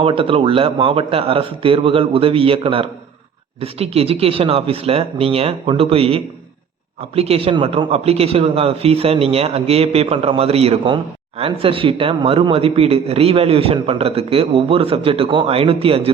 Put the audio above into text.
மாவட்டத்தில் உள்ள மாவட்ட அரசு தேர்வுகள் உதவி இயக்குனர், டிஸ்ட்ரிக்ட் எஜுகேஷன் ஆஃபீஸில் நீங்கள் கொண்டு போய் அப்ளிகேஷன் மற்றும் அப்ளிகேஷனுக்கான ஃபீஸை நீங்கள் அங்கேயே பே பண்ணுற மாதிரி இருக்கும். ஆன்சர் ஷீட்டை மறுமதிப்பீடு ரீவேல்யூவேஷன் பண்ணுறதுக்கு ஒவ்வொரு சப்ஜெக்ட்டுக்கும் 505.